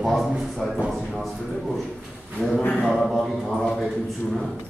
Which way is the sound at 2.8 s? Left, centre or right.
Centre.